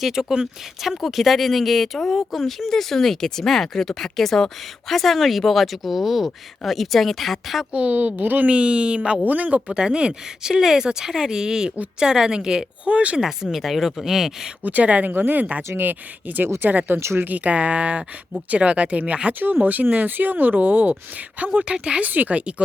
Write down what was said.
조금 참고 기다리는 게 조금 힘들 수는 있겠지만 그래도 밖에서 화상을 입어가지고 입장이 다 타고 물음이 막 오는 것보다는 실내에서 차라리 웃자라는 게 훨씬 낫습니다, 여러분. 예, 웃자라는 거는 나중에 이제 웃자랐던 줄기가 목질화가 되면 아주 멋있는 수형으로 환골탈태할 수가 있거든요.